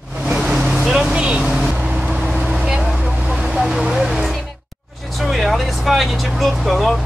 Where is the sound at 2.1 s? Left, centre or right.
Centre.